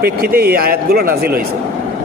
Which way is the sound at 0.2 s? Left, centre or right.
Right.